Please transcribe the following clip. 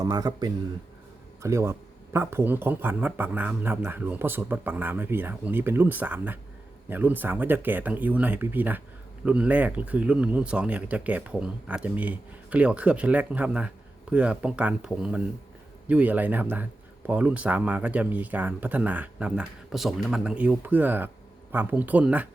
ต่อมาครับเป็น เขาเรียกว่าพระผงของขวัญวัดปากน้ำนะครับนะหลวงพ่อสดวัดปากน้ำนะพี่นะองค์นี้เป็นรุ่น3นะเนี่ยรุ่น3ก็จะแก่ตังอิ้วหน่อยพี่ๆนะรุ่นแรกคือรุ่น1รุ่น2เนี่ยจะแก่ผงอาจจะมีเขาเรียกว่าเคลือบเชลแลกนะครับนะเพื่อป้องกันผงมัน ยุ่ยอะไรนะครับนะพอรุ่น3มาก็จะมีการพัฒนานะครับนะผสมน้ำมันตังอิ้วเพื่อความคงทนนะ